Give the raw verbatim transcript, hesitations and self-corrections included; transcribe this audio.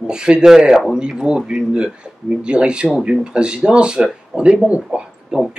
On fédère au niveau d'une direction ou d'une présidence, on est bon, quoi. Donc.